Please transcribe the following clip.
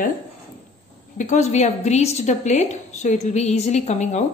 Because we have greased the plate, so it will be easily coming out.